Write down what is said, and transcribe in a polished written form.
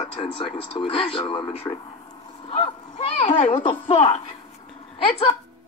10 seconds till we look at a lemon tree. Hey, what the fuck? It's a.